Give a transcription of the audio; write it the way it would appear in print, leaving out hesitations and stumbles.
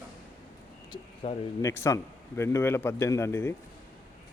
Sorry, Nexon 2018 అండి ఇది.